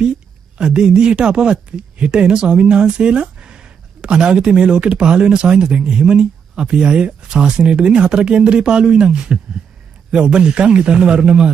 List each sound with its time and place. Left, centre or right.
0.6 s speech: centre